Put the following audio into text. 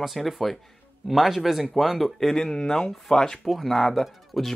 Assim ele foi. Mas de vez em quando ele não faz por nada o